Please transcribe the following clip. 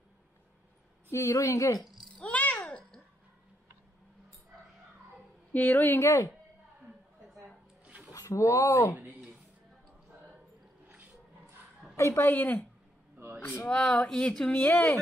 ꯏꯔꯣ ꯌꯦꯡꯒꯦ꯫ ꯏꯔꯣ ꯌꯦꯡꯒꯦ꯫ ꯋꯥꯎ꯫ ꯑꯩ ꯄꯥꯏꯒꯦꯅꯦ꯫ ꯋꯥꯎ, ꯏ ꯆꯨꯝꯃꯤꯌꯦ꯫